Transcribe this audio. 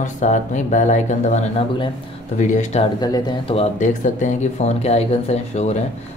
और साथ में बेल आइकन दबाना ना भूलें। तो वीडियो स्टार्ट कर लेते हैं। तो आप देख सकते हैं कि फ़ोन के आइकन हैं शो हो रहे हैं।